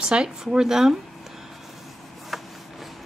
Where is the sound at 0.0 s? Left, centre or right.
Centre.